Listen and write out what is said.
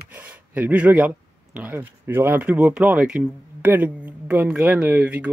Et lui, je le garde. Ouais. J'aurai un plus beau plant avec une belle bonne graine.